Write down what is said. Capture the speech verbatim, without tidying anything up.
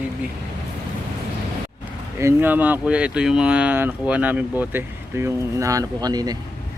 B. Ayan nga mga kuya, ito yung mga nakuha namin bote. Ito yung hinahanap ko kanina eh.